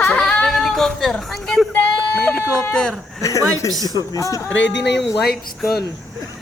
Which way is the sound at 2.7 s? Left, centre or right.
Centre.